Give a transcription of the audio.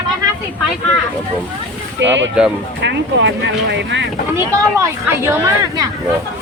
150ไปค่ะ ครับผมค้าประจ ครั้งก่อนอร่อยมาก อันนี้ก็อร่อยไข่เยอะมากเนี่ย ำเนาะ